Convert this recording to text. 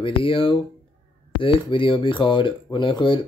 Video. This video will be called 100